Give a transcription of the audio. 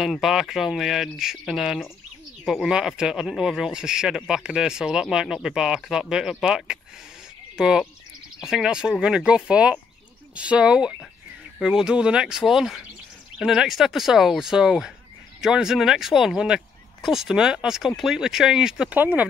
And bark around the edge, and then, but we might have to, I don't know whether he wants a shed at back of there, so that might not be bark, that bit at back. But I think that's what we're going to go for. So we will do the next one in the next episode. So join us in the next one when the customer has completely changed the plan that I've